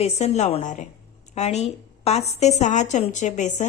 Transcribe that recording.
बेसन लावणार आहे आणि 5 ते 6 चमचे बेसन.